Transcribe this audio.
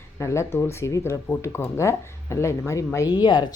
நல்லா தோல் சீவி இதில் போட்டுக்கோங்க. நல்லா இந்த மாதிரி மைய அரைச்சி.